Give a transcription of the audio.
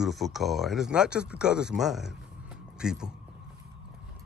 Beautiful car. And it's not just because it's mine, people.